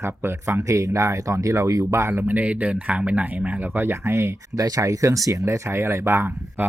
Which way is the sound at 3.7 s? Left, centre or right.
Right.